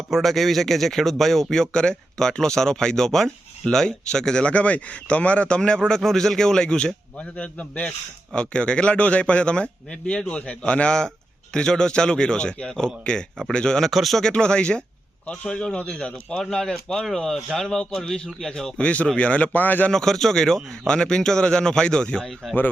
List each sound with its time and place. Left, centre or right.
0.1 s speech: centre
4.4 s a man's voice: left; by 13.9 s centre
13.9 s speech: centre
14.2 s a man's voice: centre
16.4 s speech: centre
18.8 s a man's voice: left
19.9 s speech: centre